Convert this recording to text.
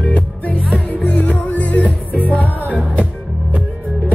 They say we only live for fun.